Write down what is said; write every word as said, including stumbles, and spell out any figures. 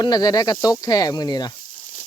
นน่ะจะได้กระตกแท้มื้อนี้นะ.